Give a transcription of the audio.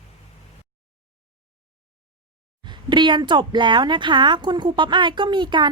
เรียนจบแล้วนะคะ คุณครูป๊อปอายก็มีการ